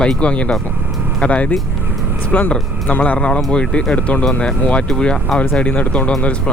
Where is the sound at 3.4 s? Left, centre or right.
Left.